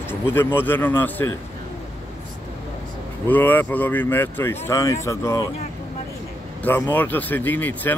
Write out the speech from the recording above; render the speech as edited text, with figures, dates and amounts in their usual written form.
To bude moderno naselje. Bude lepo da bi metro i stanica dole. Da možda se digne i cena.